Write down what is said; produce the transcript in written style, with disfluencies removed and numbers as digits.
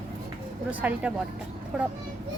পুরো শাড়িটা বর্ডারটা থোড়া।